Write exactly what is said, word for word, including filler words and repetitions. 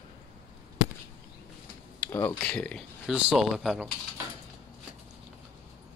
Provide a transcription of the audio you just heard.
Okay, here's a solar panel.